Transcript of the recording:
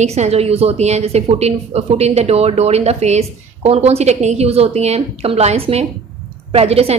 हैं जो यूज़ होती हैं, जैसे foot in the door, door in the face। कौन कौन सी टेक्निक यूज़ होती हैं कंप्लायंस में? प्रेजुडिस।